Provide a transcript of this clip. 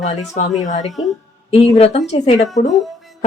స్వామి వారికి. ఈ వ్రతం చేసేటప్పుడు.